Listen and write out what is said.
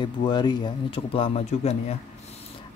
Februari ya. Ini cukup lama juga nih ya.